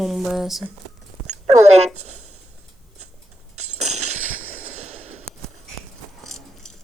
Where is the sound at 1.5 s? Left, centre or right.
Right.